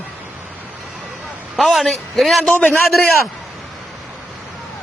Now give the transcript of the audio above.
Hawa ni, ganyan ang tubig na diri ah.